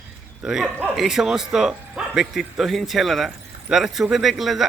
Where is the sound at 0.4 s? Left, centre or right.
Centre.